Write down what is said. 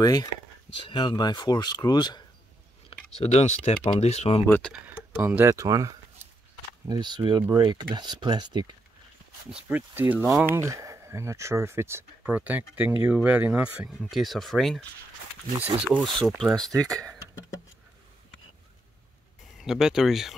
It's held by 4 screws, so don't step on this one, but on that one. This will break, that's plastic. It's pretty long. I'm not sure if it's protecting you well enough in case of rain. This is also plastic. The batteries